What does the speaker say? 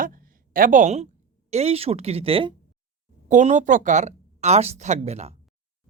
এবং এই শুটকিটিতে কোনো প্রকার আঁশ থাকবে না।